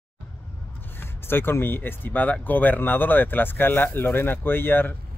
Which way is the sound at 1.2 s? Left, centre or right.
Left.